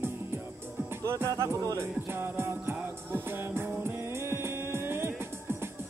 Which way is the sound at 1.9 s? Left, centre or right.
Right.